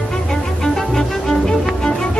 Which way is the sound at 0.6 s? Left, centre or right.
Centre.